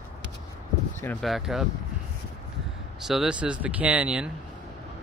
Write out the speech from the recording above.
Just gonna back up. So this is the canyon.